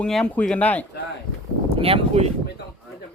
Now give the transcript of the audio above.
แง้มคุยกันได้ ใช่ แง้มคุย ไม่ต้องไม่จำ